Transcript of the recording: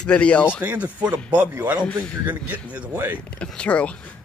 Video. He stands a foot above you. I don't think you're going to get in his way. True.